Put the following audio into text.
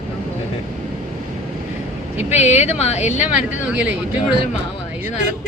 ഇപ്പൊ എല്ലാ മരത്തിൽ നോക്കിയാലേ ഏറ്റവും കൂടുതൽ മാവാ. ഇത്.